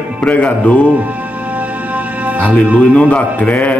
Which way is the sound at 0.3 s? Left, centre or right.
Left.